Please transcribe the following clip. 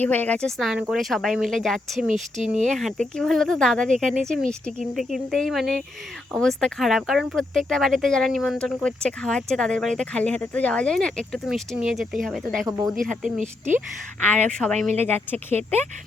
হয়ে গেছে স্নান করে সবাই মিলে যাচ্ছে মিষ্টি নিয়ে হাতে। কি বলতো, দাদার এখানে এসে মিষ্টি কিনতে কিনতেই মানে অবস্থা খারাপ, কারণ প্রত্যেকটা বাড়িতে যারা নিমন্ত্রণ করছে খাওয়াচ্ছে তাদের বাড়িতে খালি হাতে তো যাওয়া যায় না, একটু তো মিষ্টি নিয়ে যেতেই হবে। তো দেখো বৌদির হাতে মিষ্টি আর সবাই মিলে যাচ্ছে খেতে।